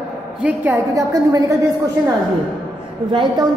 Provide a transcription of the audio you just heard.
ये क्या है, क्योंकि आपका numerical based question आज ये। Write down.